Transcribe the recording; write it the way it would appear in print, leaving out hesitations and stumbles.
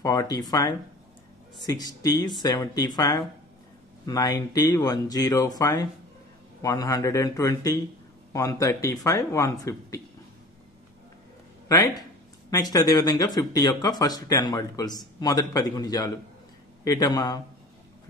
45, 60, 75, 90, 105, 120, 135, 150. Right. Next అదేవిధంగా 50 యొక్క first 10 multiples, మొదటి 10 గుణిజాలు ఏటమ్మా?